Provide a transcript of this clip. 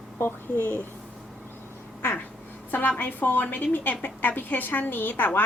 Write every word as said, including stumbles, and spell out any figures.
โอเค อ่ะสำหรับ iPhone ไม่ได้มีแอปพลิเคชันนี้แต่ว่า